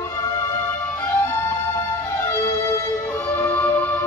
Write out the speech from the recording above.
(no speech)